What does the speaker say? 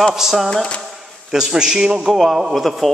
Cuffs on it. This machine will go out with a full